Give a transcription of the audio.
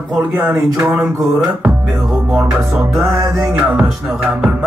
Qolganing jonim ko'rib, beg'ubor va sodda eding, aldashni ham bilmas.